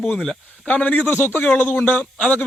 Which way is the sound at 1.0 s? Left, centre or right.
Left.